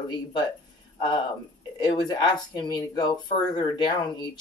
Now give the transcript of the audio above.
But it was asking me to go further down each.